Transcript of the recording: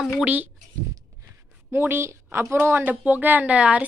மூடி, அப்புறம் அந்த புகை, அந்த அரிசி.